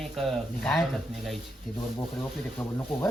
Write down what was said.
मी काय निघायची. ते दोन बोकडे ओपले ते कबूल नको बरं.